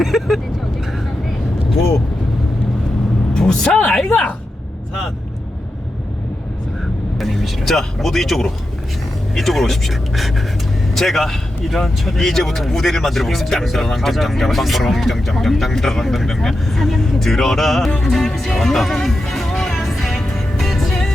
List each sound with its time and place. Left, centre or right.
0.0 s vehicle: centre
3.3 s vehicle: centre
4.1 s a sound: left
7.2 s speech: centre
17.9 s music: centre